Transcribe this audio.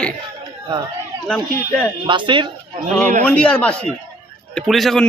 হ্যাঁ, নাম কি এটা? বাসির। মন্ডি আর বাসি। পুলিশ এখন।